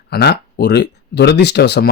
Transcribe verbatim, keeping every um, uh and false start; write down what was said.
ஆனால் ஒரு துரதிர்ஷ்டவசமாக.